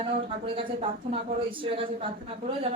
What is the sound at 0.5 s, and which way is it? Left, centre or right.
A woman's voice, right.